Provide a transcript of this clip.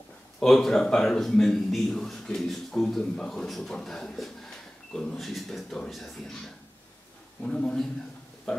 Otra para los mendigos que discuten bajo los soportales con los inspectores de Hacienda. Una moneda para